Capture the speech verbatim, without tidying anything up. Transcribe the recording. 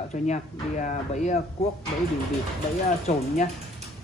Cho anh em đi bẫy cuốc, bẫy bìm bịp, bẫy chồn nhá.